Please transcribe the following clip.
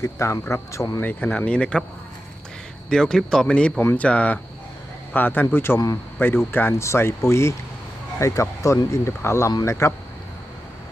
ติดตามรับชมในขณะนี้นะครับ เดี๋ยวคลิปต่อไปนี้ผมจะ พาท่านผู้ชมไปดูการใส่ปุ๋ย ให้กับต้นอินทผลัมนะครับ